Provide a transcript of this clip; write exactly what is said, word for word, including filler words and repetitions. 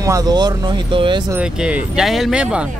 Adornos y todo eso de que ya es el mes, va.